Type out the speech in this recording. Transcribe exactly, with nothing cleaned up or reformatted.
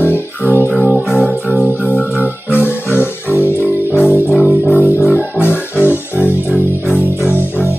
(no speech)